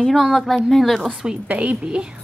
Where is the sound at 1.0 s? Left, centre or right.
Centre.